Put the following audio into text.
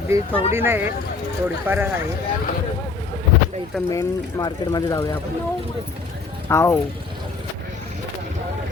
गर्दी थोडी नाही, थोडीफार आहे. आता इथं मेन मार्केटमध्ये जाऊया आपण. आओ.